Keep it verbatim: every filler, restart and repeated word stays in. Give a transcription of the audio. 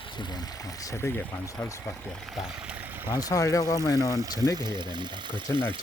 지금 새벽에 관수할 수밖에 없다. 관수하려고 하면은 저녁에 해야 됩니다. 그 전날.